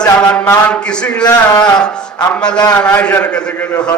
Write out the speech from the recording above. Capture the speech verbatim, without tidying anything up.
আমার মার কিছুই না। আম্মা জান আয়েশার কাছে গেল।